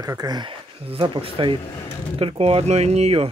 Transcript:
Какая запах стоит. Только у одной нее.